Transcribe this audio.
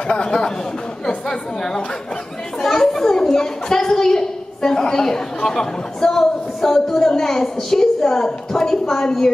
要三四年了。三四年。三四个月，三四个月。 So do the math. She's 25 years.